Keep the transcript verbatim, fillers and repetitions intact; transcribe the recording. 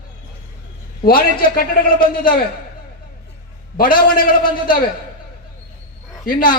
ವಾಣಿಜ್ಯ ಕಟ್ಟಡಗಳು ಬಂದಿದ್ದಾವೆ, ಬಡಾವಣೆಗಳು ಬಂದಿದ್ದಾವೆ. ಇನ್ನ.